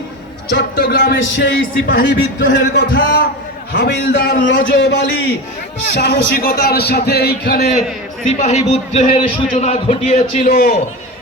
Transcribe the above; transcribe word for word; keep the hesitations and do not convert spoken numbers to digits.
চট্টগ্রামের সেই সিপাহী বিদ্রোহের কথা, হাবিলদার রজব আলী সাহসিকতার সাথে এইখানে সিপাহী বিদ্রোহের সূচনা ঘটিয়েছিল।